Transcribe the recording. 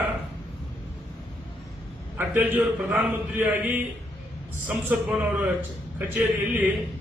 ಅಟಲ್ಜಿಯವರು ಪ್ರಧಾನಮಂತ್ರಿಯಾಗಿ ಸಂಸತ್ ಭವನ ಅವರ ಕಚೇರಿಯಲ್ಲಿ.